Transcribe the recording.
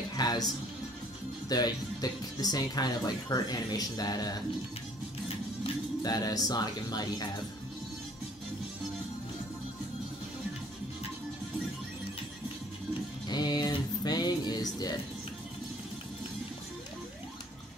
Has the same kind of like hurt animation that Sonic and Mighty have. And Fang is dead.